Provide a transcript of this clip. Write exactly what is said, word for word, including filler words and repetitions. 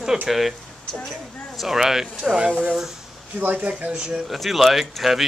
It's okay. It's okay. It's all right. It's all right, whatever. If you like that kind of shit. If you like heavy.